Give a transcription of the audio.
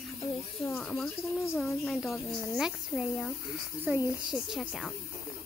Okay, so I'm also gonna be playing with my dolls in the next video, so you should check out.